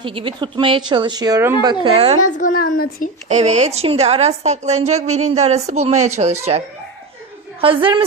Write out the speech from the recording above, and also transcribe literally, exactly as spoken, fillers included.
Gibi tutmaya çalışıyorum. Bakın. Ben biraz onu anlatayım. Evet, şimdi Aras saklanacak ve Linda Aras'ı bulmaya çalışacak. Hazır mısın?